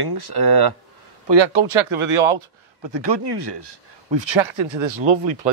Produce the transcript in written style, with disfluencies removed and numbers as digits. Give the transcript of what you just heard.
But yeah, go check the video out. But the good news is, we've checked into this lovely place.